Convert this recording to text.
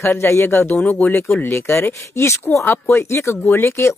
घर जाइएगा दोनों गोले को लेकर, इसको आपको एक गोले के।